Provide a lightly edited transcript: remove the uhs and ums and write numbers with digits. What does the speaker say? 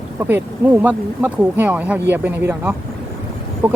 ประเภทงูมาถูกแห้ว แห้วเหยียบไปนี่พี่น้องเนาะ ปก